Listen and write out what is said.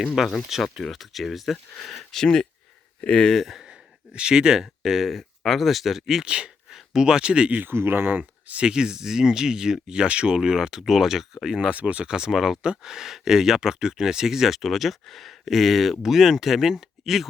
Bakın çatlıyor artık cevizde. Şimdi şeyde arkadaşlar ilk bu bahçede ilk uygulanan 8. Yaşı oluyor artık, dolacak nasip olursa Kasım Aralık'ta yaprak döktüğüne 8 yaşta olacak. Bu yöntemin ilk